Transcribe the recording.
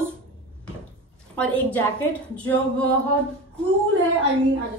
और एक जैकेट जो बहुत कूल है। I mean, I